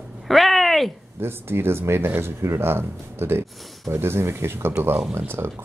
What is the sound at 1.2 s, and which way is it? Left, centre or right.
Speech, right.